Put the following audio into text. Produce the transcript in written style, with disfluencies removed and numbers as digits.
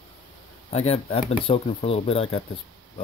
I've been soaking for a little bit. I got this